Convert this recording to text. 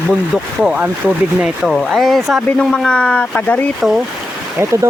Bundok po ang tubig na ito. Eh sabi ng mga taga rito, ito daw.